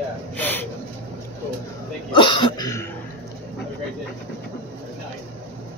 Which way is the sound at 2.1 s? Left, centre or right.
Left.